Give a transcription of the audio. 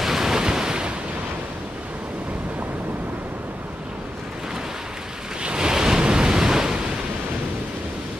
(no speech)